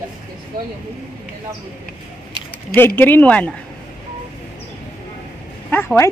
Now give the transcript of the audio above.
The green one. Ah, why?